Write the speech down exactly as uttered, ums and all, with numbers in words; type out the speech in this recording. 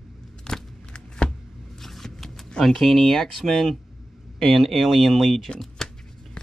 Uncanny X-Men, and Alien Legion.